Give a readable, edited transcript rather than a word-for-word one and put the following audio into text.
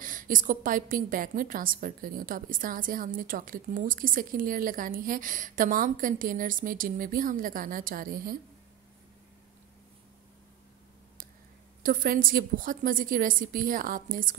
इसको piping bag में transfer कर रही हूँ। तो अब इस तरह से हमने चॉकलेट मूस की सेकेंड लेयर लगानी है तमाम कंटेनर्स में जिनमें भी हम लगाना चाह रहे हैं। तो फ्रेंड्स, ये बहुत मज़े की रेसिपी है, आपने इसको